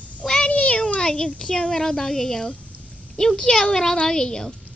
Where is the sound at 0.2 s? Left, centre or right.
Left.